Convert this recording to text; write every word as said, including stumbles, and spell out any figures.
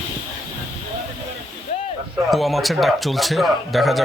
পোয়া মাছের ডাক চলছে, দেখা যাক।